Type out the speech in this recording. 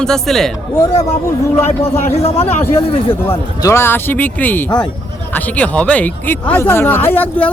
চাচ্ছিলেন? ওরে বাবু, জুলাই 85 মানে 80 হলে বেশি হতো মানে। জোড়ায় 80 বিক্রি? হ্যাঁ। 80 কি হবে? একটু আচ্ছা, না, এক দুই।